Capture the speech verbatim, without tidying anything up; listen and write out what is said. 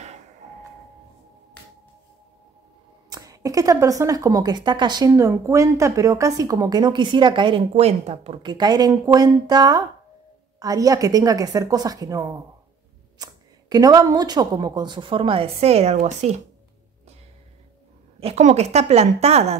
Es que esta persona es como que está cayendo en cuenta, pero casi como que no quisiera caer en cuenta, porque caer en cuenta haría que tenga que hacer cosas que no, que no van mucho como con su forma de ser, algo así. Es como que está plantada.